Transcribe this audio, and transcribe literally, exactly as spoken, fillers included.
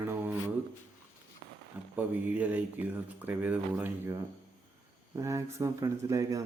പോകുന്നത്. അപ്പോൾ video like ചെയ്ത് സബ്സ്ക്രൈബ് ചെയ്ത് കൂടെ നിൽക്കുക. മാക്സിമം ഫ്രണ്ട്സിലേക്ക്.